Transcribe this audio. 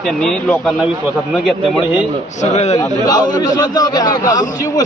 त्यांनी लोकांना विश्वासात न घेतल्यामुळे हे सगळं झालं. आमची.